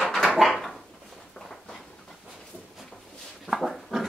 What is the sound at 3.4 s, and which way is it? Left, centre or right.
Dog, centre.